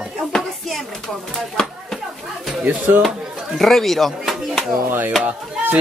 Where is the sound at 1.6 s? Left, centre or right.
Centre.